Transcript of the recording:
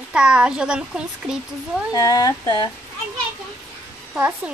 Tá jogando com inscritos hoje. Ah, tá. Só assim.